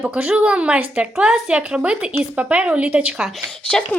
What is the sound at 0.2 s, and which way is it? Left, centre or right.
A woman's voice, centre.